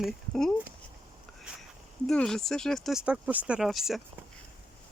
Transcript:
Дуже, це ж хтось так постарався.